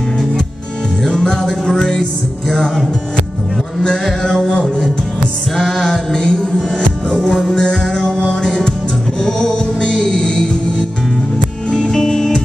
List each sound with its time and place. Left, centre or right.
1.0 s music: centre
4.0 s music: centre
5.6 s music: centre
7.2 s music: centre
7.5 s music: left
11.7 s music: centre